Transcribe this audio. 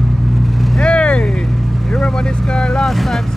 Hey, you remember this car last time?